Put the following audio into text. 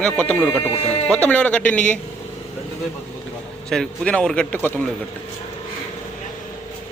கொத்தமல்லி ஒரு கட்டு கொடுத்துருங்க. கொத்தமல்லி எவ்வளோ கட்டு இன்றைக்கி? ரெண்டுமே 10 10 ரூபா. சரி, புதினா ஒரு கட்டு, கொத்தமல்லி ஒரு கட்டு.